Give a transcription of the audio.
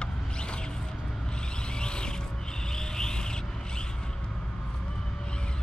(no speech)